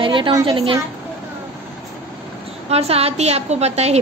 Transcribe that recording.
बहरिया town चलेंगे। और साथ ही आपको पता है।